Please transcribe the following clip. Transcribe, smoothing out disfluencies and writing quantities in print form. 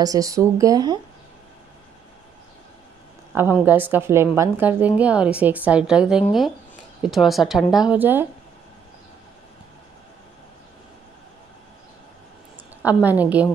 से सूख गए हैं। अब हम गैस का फ्लेम बंद कर देंगे और इसे एक साइड रख देंगे कि थोड़ा सा ठंडा हो जाए। अब मैंने गेहूं।